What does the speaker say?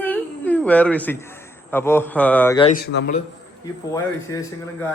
വേറെ മിസ്സിങ്. അപ്പോ ഗൈസ്, നമ്മള് ഈ പോയ വിശേഷങ്ങളും.